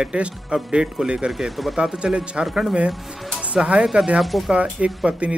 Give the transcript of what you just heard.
Latest update को लेकर के। तो बताते चले, झारखंड में सहायक अध्यापकों का एक प्रतिनिधि।